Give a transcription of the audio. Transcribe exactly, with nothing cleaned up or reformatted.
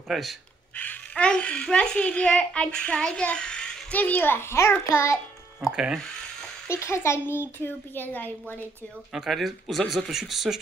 Правиш? I'm brushing your. I tried to give you a haircut. Okay. Because I need to, because I wanted to. Окей, за, за ушите също.